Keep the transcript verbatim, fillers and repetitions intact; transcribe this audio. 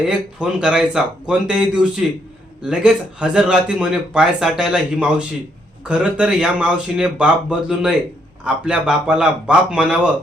एक फोन करायचा कोणत्याही दिवशी, लगेच हजर राहते म्हणे पाय चाटायला ही मावशी. खरं तर या मावशीने बाप बदलू नये, आपल्या बापाला बाप म्हणावं.